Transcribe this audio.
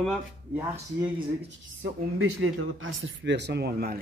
Ham yaxshi yegizib ichkisi 15 litrni pastda sut bersa mol.